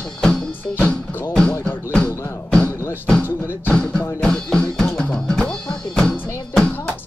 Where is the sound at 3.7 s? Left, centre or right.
Centre.